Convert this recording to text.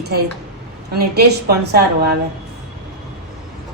થાય અને ટેસ્ટ પણ સારો આવે.